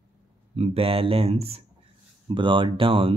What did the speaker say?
Balance brought down.